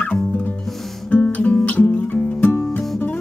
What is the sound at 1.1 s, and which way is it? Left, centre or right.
Music, left.